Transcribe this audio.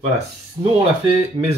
Voilà, nous on l'a fait maison.